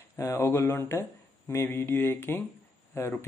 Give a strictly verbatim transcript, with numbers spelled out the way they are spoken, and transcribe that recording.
ඕගොල්ලොන්ට මේ වීඩියෝ එකෙන්.